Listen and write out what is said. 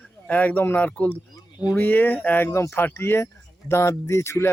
একদম নারকোল কুড়িয়ে একদম ফাটিয়ে দাঁত দিয়ে ছুলে।